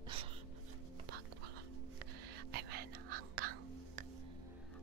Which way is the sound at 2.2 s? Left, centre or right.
Right.